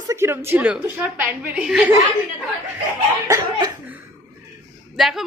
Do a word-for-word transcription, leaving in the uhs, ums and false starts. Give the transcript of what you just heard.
কিরম ছিল? তুষার প্যান্ট বেরিয়ে দেখো।